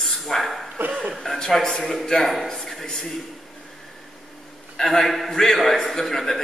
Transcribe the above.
Sweat. And I tried to look down, could they see? And I realised, looking around, that